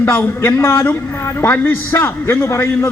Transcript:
ഉണ്ടാവും. എന്നാലും പലിശ എന്ന് പറയുന്നത്.